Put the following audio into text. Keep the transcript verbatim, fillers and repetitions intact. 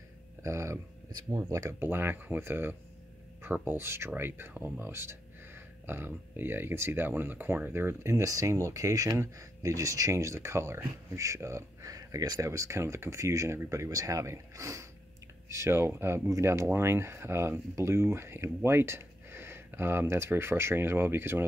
Um, it's more of like a black with a purple stripe almost. Um, but yeah, you can see that one in the corner. They're in the same location. They just changed the color, which uh, I guess that was kind of the confusion everybody was having. So uh, moving down the line, um, blue and white. Um, that's very frustrating as well, because when I